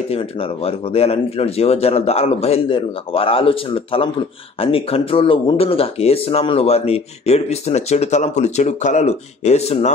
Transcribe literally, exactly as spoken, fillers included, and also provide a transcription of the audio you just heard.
వింటున్నారో వారి హృదయాలన్నింటిలో జీవజల దారులు బయలుదేరును గాక. వారి ఆలోచనలు, తలంపులు అన్ని కంట్రోల్లో ఉండును గాక. ఏసునామంలో వారిని ఏడిపిస్తున్న చెడు తలంపులు, చెడు కలలు ఏసునామంలో.